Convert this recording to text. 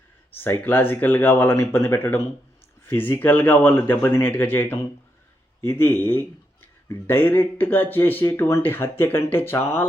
సైకలాజికల్గా వాళ్ళని ఇబ్బంది పెట్టడము, ఫిజికల్గా వాళ్ళు దెబ్బతినేట్టుగా చేయటము, ఇది డైరెక్ట్గా చేసేటువంటి హత్య కంటే చాలా.